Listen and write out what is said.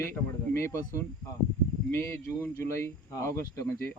मे पासून मे, जून, जुलै, ऑगस्ट म्हणजे.